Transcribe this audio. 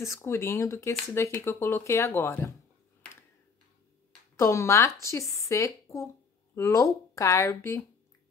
Escurinho do que esse daqui que eu coloquei agora. Tomate seco low carb.